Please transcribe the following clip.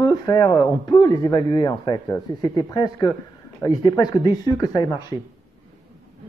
On peut les évaluer en fait. Ils étaient presque déçus que ça ait marché.